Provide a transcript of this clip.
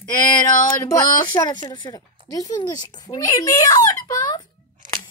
And all the buff. Shut up, shut up, shut up. There's been this creepy. Me all the buff.